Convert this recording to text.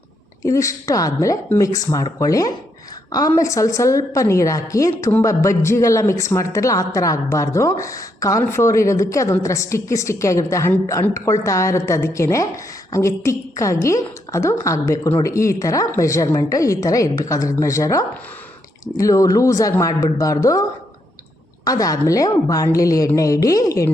ಇದಿಷ್ಟು ಆದಮೇಲೆ ಮಿಕ್ಸ್ ಮಾಡ್ಕೊಳ್ಳಿ. ಆಮೇಲೆ ಸ್ವಲ್ಪ ಸ್ವಲ್ಪ ನೀರು ಹಾಕಿ, ತುಂಬ ಬಜ್ಜಿಗೆಲ್ಲ ಮಿಕ್ಸ್ ಮಾಡ್ತಾರಲ್ಲ ಆ ಥರ ಆಗಬಾರ್ದು. ಕಾರ್ನ್ಫ್ಲೋರ್ ಇರೋದಕ್ಕೆ ಅದೊಂಥರ ಸ್ಟಿಕ್ಕಿ ಸ್ಟಿಕ್ಕಿ ಆಗಿರುತ್ತೆ, ಅಂಟ್ಕೊಳ್ತಾ ಇರುತ್ತೆ. ಅದಕ್ಕೇ ಹಂಗೆ ತಿಕ್ಕಾಗಿ ಅದು ಆಗಬೇಕು. ನೋಡಿ, ಈ ಥರ ಮೆಷರ್ಮೆಂಟು ಈ ಥರ ಇರಬೇಕು. ಅದ್ರದ್ದು ಮೆಷರು ಲೂಸಾಗಿ ಮಾಡಿಬಿಡ್ಬಾರ್ದು. ಅದಾದಮೇಲೆ ಬಾಣಲೀಲಿ ಎಣ್ಣೆ ಇಡಿ. ಎಣ್ಣೆ.